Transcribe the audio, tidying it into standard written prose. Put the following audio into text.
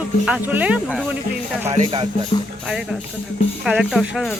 আঁচলে মধুবনী প্রিন্টটা। পাড়ে কাজ থাকবে। পাড়ে কাজটা থাকবে। কালারটা অসাধারণ।